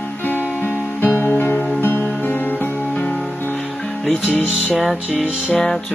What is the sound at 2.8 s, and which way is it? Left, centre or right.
Music, left.